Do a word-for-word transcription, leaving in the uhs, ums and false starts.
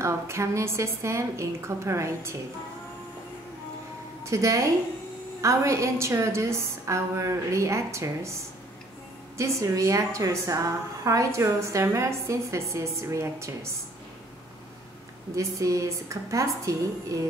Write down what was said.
Of Chemlin System Incorporated. Today, I will introduce our reactors. These reactors are hydrothermal synthesis reactors. This is capacity.